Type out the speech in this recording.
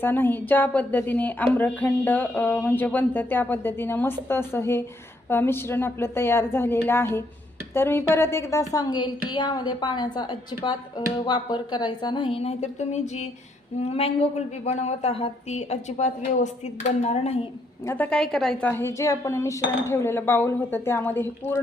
नाही. ज्या पद्धतीने आम्रखंड म्हणजे बनतं त्या पद्धतीनं मस्त असं हे मिश्रण आपलं तयार झालेलं आहे. तर मी परत एकदा सांगेल की यामध्ये पाण्याचा अजिबात वापर करायचा नाही, नाहीतर तुम्ही जी मँगो कुल्फी बनवत आहात ती अजिबात व्यवस्थित बनणार नाही. आता काय करायचं आहे, जे आपण मिश्रण ठेवलेलं बाउल होतं त्यामध्ये हे पूर्ण.